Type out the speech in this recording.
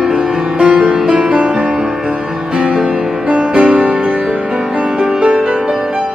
(no speech)